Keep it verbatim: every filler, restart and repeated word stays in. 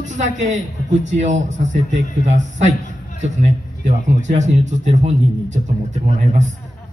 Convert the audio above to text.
つだけ告知をさせてください。ちょっとね、ではこのチラシに写ってる本人にちょっと持ってもらいます。